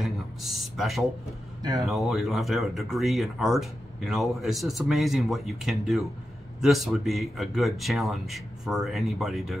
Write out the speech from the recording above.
Special. Yeah. You know, you don't have to have a degree in art. You know, it's just amazing what you can do. This would be a good challenge for anybody to.